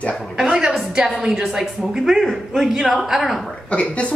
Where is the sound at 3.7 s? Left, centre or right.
Left.